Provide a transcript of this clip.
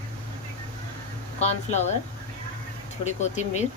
Cornflower, थोडी कोथिंबीर.